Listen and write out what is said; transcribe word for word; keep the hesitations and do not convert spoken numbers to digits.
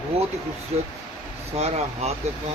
बहुत ही खूबसूरत, सारा हाथ का काम।